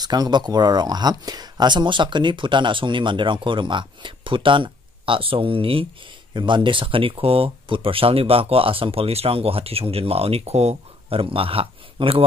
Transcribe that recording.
Skanggipa koborara ong·aha. Assamo sakgni Bhutan a·songni manderangko rim·a. Bhutan a·songni mande sakgniko Budbar salni bako Assam Police-rang Guwahati songjinmaoniko rim·aha.